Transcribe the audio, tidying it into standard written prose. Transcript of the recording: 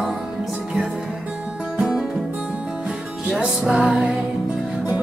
Together, just like.